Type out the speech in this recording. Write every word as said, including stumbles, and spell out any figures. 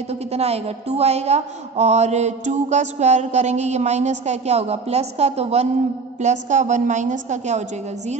तो कितना आएगा, टू आएगा। और टू का स्क्वायर करेंगे, ये माइनस का क्या होगा, प्लस का, तो वन प्लस का वन माइनस का क्या हो जाएगा, जीरो।